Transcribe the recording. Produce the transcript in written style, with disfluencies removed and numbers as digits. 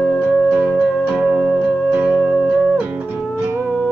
(no speech)